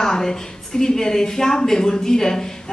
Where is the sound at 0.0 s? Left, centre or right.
Centre.